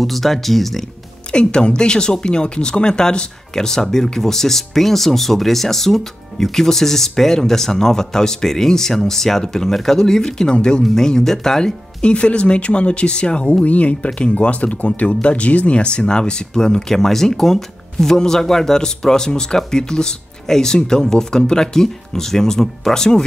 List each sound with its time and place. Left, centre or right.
0.0 s speech: centre
1.3 s speech: left
12.0 s speech: left